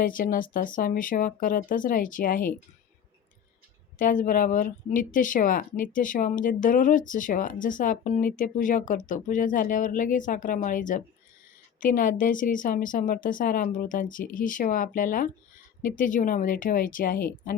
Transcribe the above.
नसतात, स्वामी सेवा करतच राहायची आहे. त्याचबरोबर नित्यसेवा. नित्यसेवा म्हणजे दररोजच सेवा. जसं आपण नित्यपूजा करतो, पूजा झाल्यावर लगेच 11 माळी जप, 3 अध्याय श्री स्वामी समर्थ सारामृतांची, ही सेवा आपल्याला नित्यजीवनामध्ये ठेवायची आहे. आणि